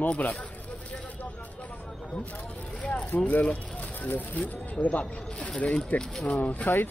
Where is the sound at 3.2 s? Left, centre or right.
Left.